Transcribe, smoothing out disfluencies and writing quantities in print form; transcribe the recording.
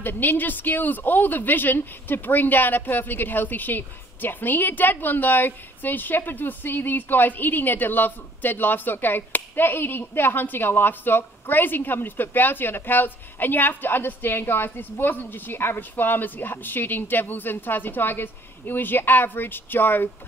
The ninja skills, all the vision to bring down a perfectly good healthy sheep. Definitely a dead one though. So shepherds will see these guys eating their dead livestock, going, they're hunting our livestock. Grazing companies put bounty on the pelts, and you have to understand, guys, this wasn't just your average farmers shooting devils and Tassie tigers. It was your average Joe.